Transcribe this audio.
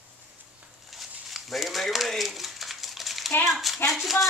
Make it, make it rain. Count your money.